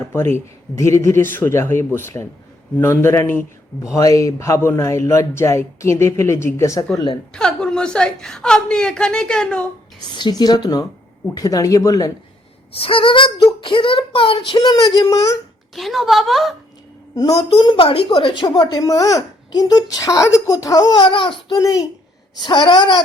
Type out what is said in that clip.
তারপরে ধীরে ধীরে সোজা হয়ে বসলেন। নন্দরানী ভয়ে, ভাবনায়, লজ্জায় কেঁদে ফেলে জিজ্ঞাসা করলেন, ঠাকুরমশাই, আপনি এখানে কেন? স্মৃতিরত্ন উঠে দাঁড়িয়ে বললেন, সারা রাত দুঃখের আর পার ছিল না যে মা। কেন বাবা? নতুন বাড়ি করেছো বটে মা, কিন্তু ছাদ কোথাও আর আসতো নেই। সারা রাত।